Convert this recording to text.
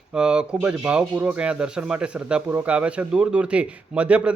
ખૂબ જ ભાવપૂર્વક અહીંયા દર્શન માટે શ્રદ્ધાપૂર્વક આવે છે. દૂર દૂરથી મધ્યપ્રદેશ.